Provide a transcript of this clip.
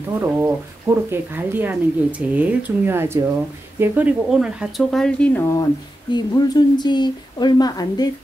않도록 그렇게 관리하는 게 제일 중요하죠. 예, 그리고 오늘 하초 관리는 이 물 준 지 얼마 안